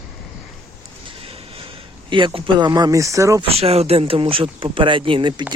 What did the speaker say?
Я купила мамі сироп ще один, тому що попередній не підійшов.